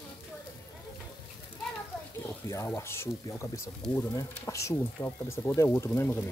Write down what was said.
Aqui é o piau, açu, piau cabeça gorda, né? Açu, piau cabeça gorda é outro, né, meus amigos?